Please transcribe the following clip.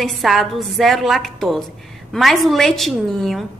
Condensado zero lactose. Mais o leite ninho.